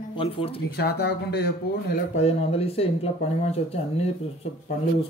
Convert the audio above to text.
143. నీకు శాత కాకుంటే చెప్పు, నెలకు 1500 ఇస్తే ఇంట్లో పని మనిషి వచ్చి అన్ని పనులు.